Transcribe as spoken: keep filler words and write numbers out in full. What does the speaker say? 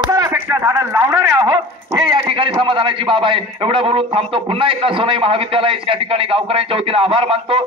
तोडणाऱ्यापेक्षा झाडं लावणारे आहोत, हे या ठिकाणी समाधानाची बाब आहे. एवढं बोलून थांबतो. पुन्हा एकदा सोनई महाविद्यालयाच्या या ठिकाणी गावकऱ्यांच्या वतीने आभार मानतो.